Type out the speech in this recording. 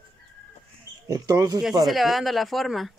Entonces, y así se le va dando la forma.